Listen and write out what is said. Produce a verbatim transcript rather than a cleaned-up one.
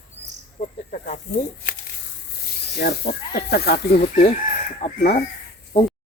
প্রত্যেকটা কাটিংই, এর প্রত্যেকটা কাটিং হতে আপনার।